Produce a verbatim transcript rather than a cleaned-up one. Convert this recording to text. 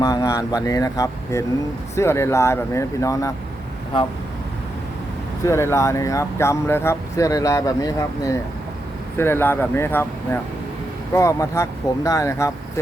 มางานวันนี้นะครับ เห็นเสื้อลายๆแบบนี้นะพี่น้องนะครับ เสื้อลายๆนี่ครับจำเลยครับ เสื้อลายๆแบบนี้ครับนี่ เสื้อลายๆแบบนี้ครับเนี่ย ก็มาทักผมได้นะครับ